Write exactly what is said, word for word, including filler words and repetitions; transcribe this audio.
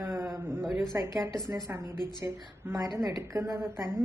ഒരു സൈക്യാട്രിസ്റ്റിനെ സമീപിച്ച് മരുന്നെടുക്കുന്നത് തന്നെ.